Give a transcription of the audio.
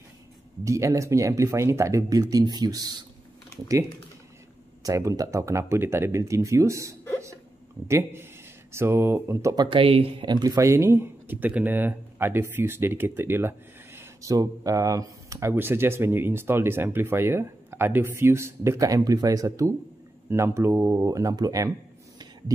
DLS punya amplifier ni tak ada built-in fuse. Okay. Saya pun tak tahu kenapa dia tak ada built-in fuse. Okay. So untuk pakai amplifier ni, kita kena ada fuse dedicated dia lah. So I would suggest when you install this amplifier, ada fuse dekat amplifier satu 60 60 amp.